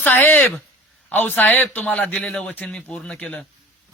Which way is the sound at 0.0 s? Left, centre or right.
Left.